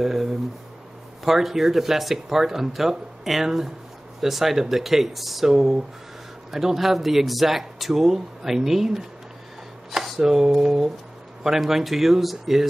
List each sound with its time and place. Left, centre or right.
0.0 s speech: centre